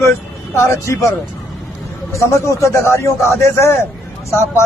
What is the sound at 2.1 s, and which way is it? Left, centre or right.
A man's voice, left.